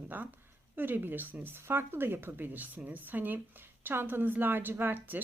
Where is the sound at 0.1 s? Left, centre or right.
Right.